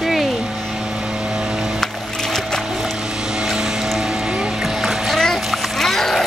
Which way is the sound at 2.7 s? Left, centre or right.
Centre.